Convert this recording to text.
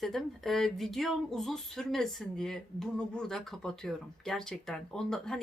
Dedim. Videom uzun sürmesin diye bunu burada kapatıyorum. Gerçekten. Ondan, hani.